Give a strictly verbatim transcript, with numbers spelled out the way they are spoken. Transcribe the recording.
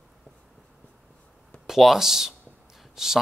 plus sine.